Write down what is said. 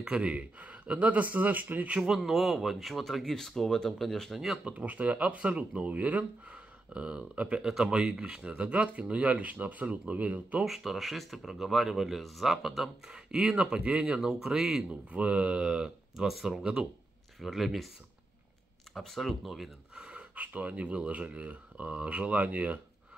Кореей. Надо сказать, что ничего нового, ничего трагического в этом, конечно, нет, потому что я абсолютно уверен, опять, это мои личные догадки, но я лично абсолютно уверен в том, что рашисты проговаривали с Западом и нападение на Украину в 22 году, в феврале месяце. Абсолютно уверен, что они выложили желание.